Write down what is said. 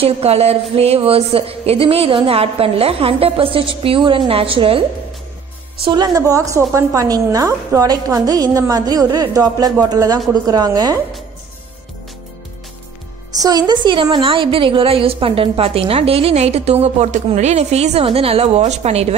Colour, flavours எதுவுமே இதில் வந்து ஆட் பண்ணல. 100% pure and natural. So அந்த பாக்ஸ் ஓப்பன் பண்ணிங்கன்னா ப்ராடக்ட் வந்து இந்த மாதிரி ஒரு டாப்லர் பாட்டிலில் தான் கொடுக்குறாங்க. ஸோ இந்த சீரமை நான் எப்படி ரெகுலராக யூஸ் பண்ணுறேன்னு பார்த்தீங்கன்னா, டெய்லி நைட்டு தூங்க போகிறதுக்கு முன்னாடி என் ஃபேஸை வந்து நல்லா வாஷ் பண்ணிவிடுவேன்.